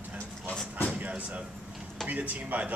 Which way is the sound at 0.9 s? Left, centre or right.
Right.